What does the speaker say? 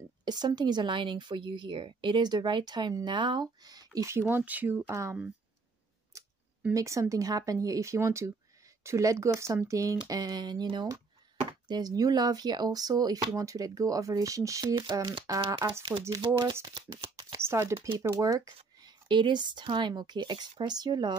Something is aligning for you here. It is the right time now. If you want to make something happen here, if you want to let go of something, and you know, there's new love here also. If you want to let go of a relationship, ask for divorce, start the paperwork. It is time, okay? Express your love.